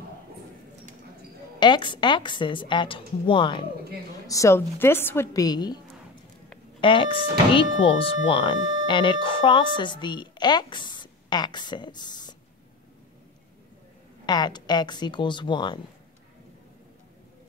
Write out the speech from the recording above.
X-axis at 1. So this would be x equals 1, and it crosses the x-axis at x equals 1.